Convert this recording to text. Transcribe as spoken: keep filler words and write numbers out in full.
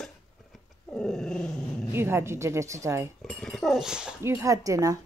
You've had your dinner today. You've had dinner.